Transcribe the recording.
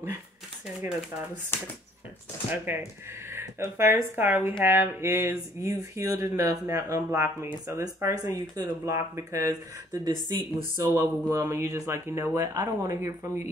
I get a thought of okay. The first card we have is you've healed enough, now unblock me. So this person you could have blocked because the deceit was so overwhelming. You're just like, you know what? I don't want to hear from you.